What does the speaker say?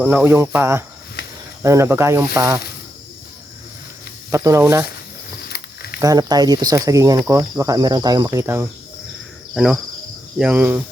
Na yung pa, ano na baga yung patunaw na. Gahanap tayo dito sa sagingan ko. Baka meron tayong makitang ano, yung.